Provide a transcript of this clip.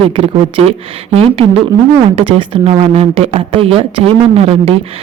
దగ్గరికి వచ్చి, ఏంటిందు నువ్వు వంట చేస్తున్నావా అని అంటే, అత్తయ్య చేయమన్నారండి.